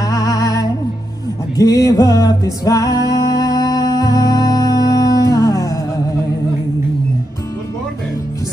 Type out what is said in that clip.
I give up this fight.